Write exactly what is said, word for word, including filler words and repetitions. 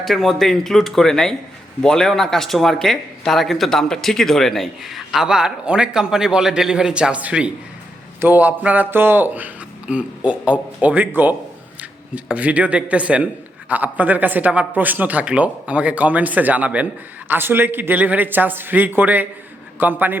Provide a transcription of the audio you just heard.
প্রোডাক্টের মধ্যে ইনক্লুড করে নেয়, বলেও না কাস্টমারকে, তারা কিন্তু দামটা ঠিকই ধরে নেয়। আবার অনেক কোম্পানি বলে delivery charge free. তো আপনারা তো উম, অ- অ- অভিজ্ঞ, ভিডিও দেখতেছেন, আ- আপনাদের কাছে এটা আমার প্রশ্ন থাকলো, আমাকে কমেন্টসে জানাবেন, আসলে কি delivery charge free করে কোম্পানি?